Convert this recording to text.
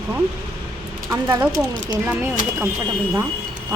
அந்த அளவுக்கு உங்களுக்கு எல்லாமே வந்து கம்ஃபர்டபுள் தான்.